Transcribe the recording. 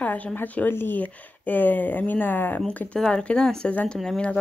عشان محدش يقول لي امينه ممكن تزعل كده. أنا استأذنت من امينه.